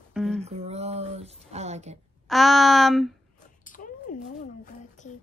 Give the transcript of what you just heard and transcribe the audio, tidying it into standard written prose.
Gross. I like it. I don't know what I'm gonna keep.